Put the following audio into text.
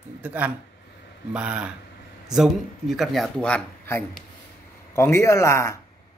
Những thức ăn mà giống như các nhà tu hành, có nghĩa là.